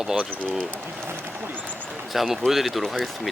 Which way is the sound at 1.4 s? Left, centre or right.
Right.